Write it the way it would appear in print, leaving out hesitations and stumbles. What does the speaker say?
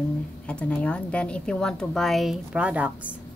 Ito na yon. Then, if you want to buy products,